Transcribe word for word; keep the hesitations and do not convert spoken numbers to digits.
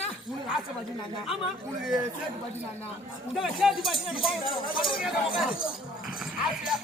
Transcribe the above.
உனக்கு ஆசை பாட்டி நான் தான். ஆமா. உனக்கு சேட்டு பாட்டி நான் தான். இந்த சேட்டு பாட்டி நான் கோவம் வந்துரும். சொல்றது கேட்க உட்காரு. ஆசையா.